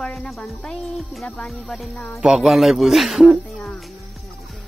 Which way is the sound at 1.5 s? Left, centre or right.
Centre.